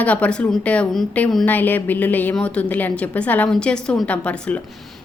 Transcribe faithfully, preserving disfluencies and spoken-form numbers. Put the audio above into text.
పర్సులు ఉంటే ఉంటే ఉన్నాయిలే బిల్లులు ఏమవుతుందిలే అని చెప్పేసి అలా ఉంచేస్తూ ఉంటాం పర్సులు.